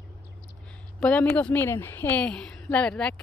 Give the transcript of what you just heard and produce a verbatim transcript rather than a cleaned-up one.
Pues amigos, miren, eh, la verdad que